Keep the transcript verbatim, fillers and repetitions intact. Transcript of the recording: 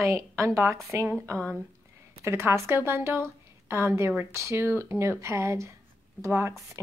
My unboxing um, for the Costco bundle, um, there were two notepad blocks.